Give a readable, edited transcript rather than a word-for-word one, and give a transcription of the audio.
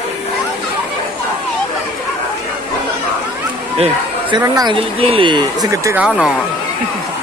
Sing renang cilik-cilik, sing gede gak ono.